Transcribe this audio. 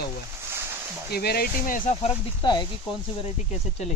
हुआ है। ये वेराइटी में ऐसा फर्क दिखता है कि कौन सी वेराइटी कैसे चले।